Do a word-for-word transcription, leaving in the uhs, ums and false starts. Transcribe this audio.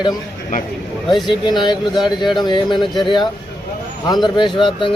YCP నాయకులు దాడి చేయడం ఏమైనా చర్య? ఆంధ్రప్రదేశ్ వ్యాప్తంగా.